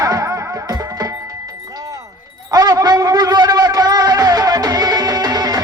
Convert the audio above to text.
अहो कुंकू जोडवा काळ.